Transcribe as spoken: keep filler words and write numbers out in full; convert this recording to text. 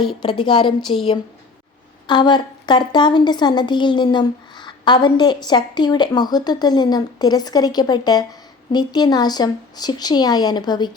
പ്രതികാരം ചെയ്യും. അവർ കർത്താവിന്റെ സന്നിധിയിൽ നിന്നും അവന്റെ ശക്തിയുടെ മഹത്വത്തിൽ നിന്നും തിരസ്കരിക്കപ്പെട്ട് നിത്യനാശം ശിക്ഷയായി അനുഭവിക്കും.